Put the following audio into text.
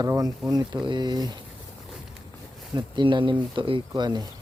Arawan po nito eh na tinanim to eh kuan eh.